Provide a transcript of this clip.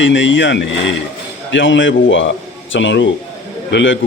နေကြီးကနေပြောင်းလဲဖို့ကကျွန်တော်တို့လွယ်လွယ်ကူ